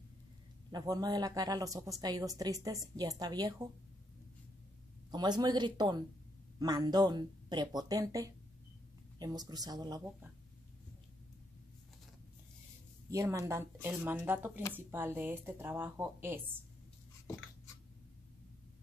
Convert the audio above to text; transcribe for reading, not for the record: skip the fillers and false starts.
La forma de la cara, los ojos caídos tristes, ya está viejo. Como es muy gritón, mandón, prepotente, hemos cruzado la boca. Y el mandato principal de este trabajo es